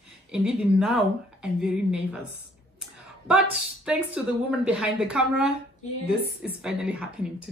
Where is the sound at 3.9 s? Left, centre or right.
Centre.